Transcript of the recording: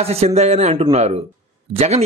చెందాయని అంటున్నారు. జగన్.